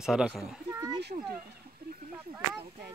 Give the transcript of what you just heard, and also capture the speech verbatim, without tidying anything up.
सारा खाया। Strawberry finish हो जाएगा, स्ट्रॉबेरी फिनिश हो जाएगा। वो कह।